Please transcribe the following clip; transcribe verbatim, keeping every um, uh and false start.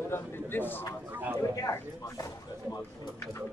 This.